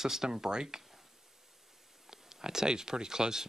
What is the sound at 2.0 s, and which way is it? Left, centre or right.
Speech, centre.